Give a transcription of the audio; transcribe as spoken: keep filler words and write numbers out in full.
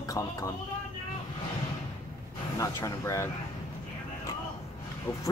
Comic-Con. I'm not trying to brag. Oh,